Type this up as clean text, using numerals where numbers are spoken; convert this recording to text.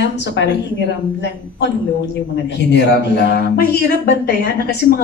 So parang hiniram lang on loan yung mga damit. Hiniram lang. Mahirap bantayan na kasi mga